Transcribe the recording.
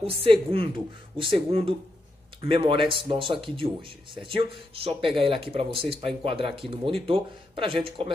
O segundo Memorex nosso aqui de hoje, certinho? Só pegar ele aqui para vocês, para enquadrar aqui no monitor, para a gente começar.